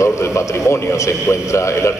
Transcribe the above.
Del patrimonio se encuentra el